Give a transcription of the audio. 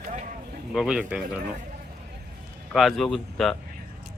बघू शकता मित्रांनो, काच बघू शकता.